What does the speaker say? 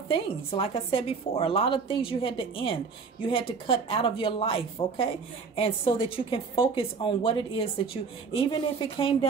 Things, like I said before, a lot of things you had to end, you had to cut out of your life, okay? And so that you can focus on what it is that you, even if it came down.